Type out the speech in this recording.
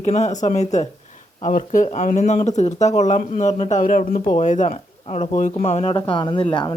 സമയത്ത് അവർക്ക് അവനൊന്നും അങ്ങോട്ട് തീർത്താൽ കൊള്ളാം എന്ന് പറഞ്ഞിട്ട് അവർ അവിടുന്ന് പോയതാണ്. അവിടെ പോയിക്കുമ്പോൾ അവനവിടെ കാണുന്നില്ല. അവൻ.